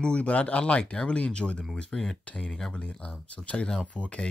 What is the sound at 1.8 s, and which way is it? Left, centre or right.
Speech, centre.